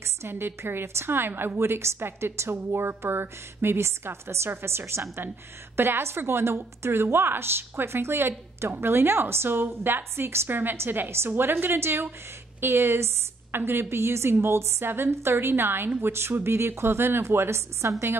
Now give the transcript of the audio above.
Extended period of time, I would expect it to warp or maybe scuff the surface or something. But as for going through the wash, quite frankly, I don't really know. So that's the experiment today. So what I'm going to do is I'm going to be using mold 739, which would be the equivalent of what is something.